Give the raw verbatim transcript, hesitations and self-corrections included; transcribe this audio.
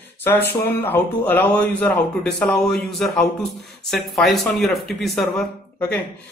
So I've shown how to allow a user, how to disallow a user, how to set files on your F T P server. Okay.